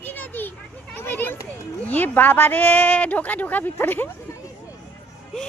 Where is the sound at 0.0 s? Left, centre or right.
Left.